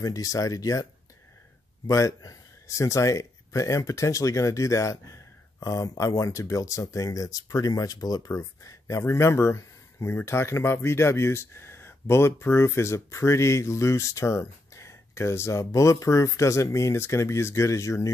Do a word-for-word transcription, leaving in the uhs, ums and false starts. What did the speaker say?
Decided yet, but since I am potentially gonna do that, um, I wanted to build something that's pretty much bulletproof. Now remember, when we're talking about V Ws, bulletproof is a pretty loose term, 'cause, uh, bulletproof doesn't mean it's gonna be as good as your new